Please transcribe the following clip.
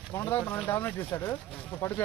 మొన్నదాకా మనం డామినేట్ చేశాడు, ఇప్పుడు పడిపోయాడు.